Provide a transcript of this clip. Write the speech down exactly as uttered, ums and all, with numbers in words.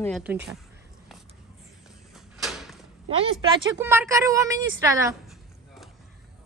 Nu-i atunci. Ioane, îți place cum marcară oamenii strada?